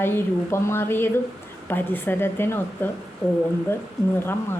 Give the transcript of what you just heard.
രൂപം മാറിയതും പരിസരത്തിനൊത്ത് ഓന്ത് നിറം.